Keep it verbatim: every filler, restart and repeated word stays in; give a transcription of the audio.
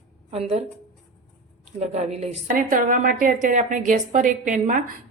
અંદર લગાવી લઈશું. અને તળવા માટે અત્યારે આપણે ગેસ પર એક પેનમાં.